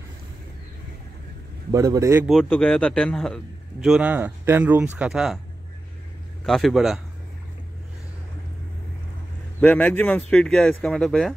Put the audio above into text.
बड़े बड़े। एक बोट तो गया था 10, जो ना 10 रूम्स का था, काफ़ी बड़ा। भैया मैक्सिमम स्पीड क्या है इसका मतलब भैया?